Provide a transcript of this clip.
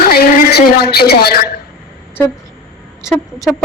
5 minutes విను అంశు, చాలు. చెప్పు చెప్పు చెప్పు.